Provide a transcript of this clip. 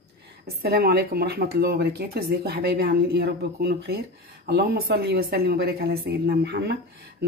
السلام عليكم ورحمة الله وبركاته. ازيكم يا حبايبي، عاملين إيه؟ يا رب تكونوا بخير. اللهم صل وسلم وبارك على سيدنا محمد.